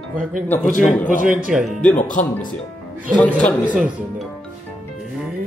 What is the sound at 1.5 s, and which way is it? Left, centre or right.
Speech, centre.